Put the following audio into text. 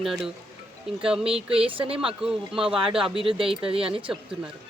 ఉన్నాడు, ఇంకా మీకు వేస్తేనే మాకు మా వార్డు అభివృద్ధి అవుతుంది అని చెప్తున్నారు.